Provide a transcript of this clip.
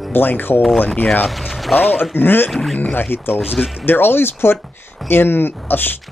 blank hole, and yeah. Oh, I hate those. They're always put in a